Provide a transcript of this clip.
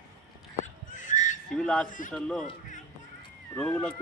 Civil హాస్పిటల్లో రోగులకు.